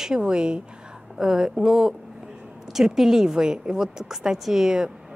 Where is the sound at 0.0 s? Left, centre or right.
Right.